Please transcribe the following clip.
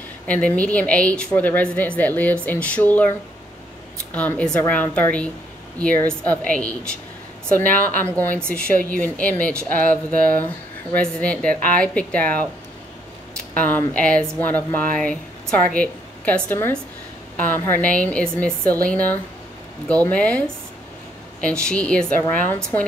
And the median age for the residents that lives in Sholer is around 30 years of age. So now I'm going to show you an image of the resident that I picked out as one of my target customers. Her name is Miss Selena Gomez, and she is around 20.